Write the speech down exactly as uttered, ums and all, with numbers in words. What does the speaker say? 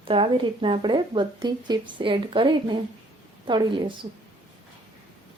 તો આવી રીતના આપણે બધી ચિપ્સ એડ કરીને તળી લેશું.